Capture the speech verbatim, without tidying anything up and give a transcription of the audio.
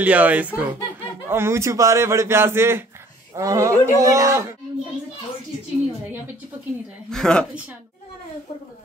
लिया हुआ इसको और मुंह छुपा रहे बड़े प्यार से। स्टिचिंग नहीं हो रहा है यहाँ पे, चिपक ही नहीं रहा है, परेशान।